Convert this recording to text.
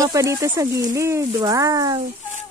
Pa dito sa gilid. Wow.